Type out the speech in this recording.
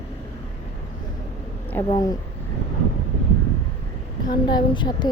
এবং ঠান্ডা এবং সাথে।